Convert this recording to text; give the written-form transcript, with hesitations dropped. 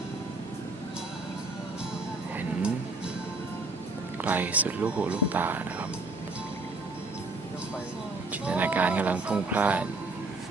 เห็น ไกลสุดลูกหูลูกตานะครับ จินตนาการกำลังพุ่งพล่าน